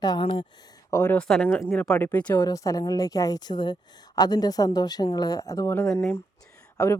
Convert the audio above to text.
ഓരോ സ്ഥലങ്ങൾ ഇങ്ങനെ പഠിപ്പിച്ച് ഓരോ സ്ഥലങ്ങളിലേക്ക് അയച്ചത്, അതിന്റെ സന്തോഷങ്ങൾ. അതുപോലെ തന്നെ അവർ.